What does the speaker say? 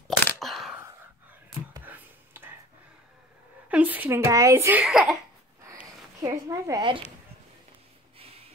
I'm just kidding, guys. Here's my red.